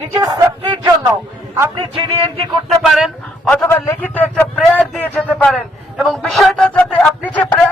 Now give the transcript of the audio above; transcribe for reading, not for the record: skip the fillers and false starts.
নিজের সেফটির জন্য আপনি জিডিএনটি করতে পারেন অথবা লিখিত একটা প্রেয়ার দিয়ে যেতে পারেন, এবং বিষয়টা যাতে আপনি যে প্রেয়ার।